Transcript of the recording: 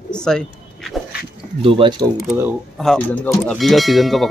सही। दो बाज का कबूतर है वो। हाँ। सीजन का, अभी का सीजन का।